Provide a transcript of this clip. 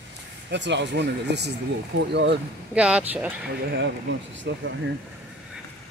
That's what I was wondering, if this is the little courtyard. Gotcha. Where they have a bunch of stuff out here.